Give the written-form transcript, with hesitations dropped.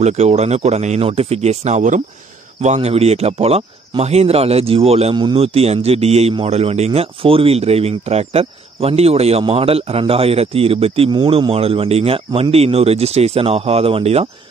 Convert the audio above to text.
உங்களுக்கு உடனுக்குடனே நோட்டிஃபிகேஷனாக வரும். வாங்க வீடியோக்குள்ள போகலாம். மஹேந்திராவில் ஜிவோவில் 305 DI model வண்டிங்க. 4 wheel driving tractor. வண்டியுடைய model 2023 model வண்டிங்க. வண்டி இன்னும் ரெஜிஸ்ட்ரேஷன் ஆகாத வண்டி தான்.